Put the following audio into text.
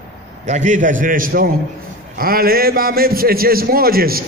Jak widać zresztą, ale mamy przecież młodzież.